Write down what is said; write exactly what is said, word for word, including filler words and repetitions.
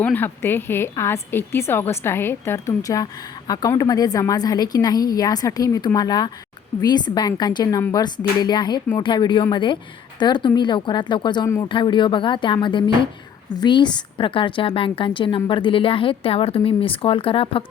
दोन हप्ते हे आज एकतीस ऑगस्ट आहे, तर तुमच्या अकाउंटमध्ये जमा झाले की नाही यासाठी मी तुम्हाला वीस बँकांचे नंबर्स दिलेले आहेत मोठ्या व्हिडिओमध्ये. तर तुम्ही लवकरात लवकर जाऊन मोठा व्हिडिओ बघा, त्यामध्ये मी वीस प्रकारच्या बँकांचे नंबर दिलेले आहेत, त्यावर तुम्ही मिस कॉल करा. फक्त.